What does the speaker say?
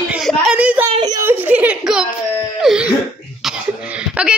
En nu sta ik zo een kop. Oké.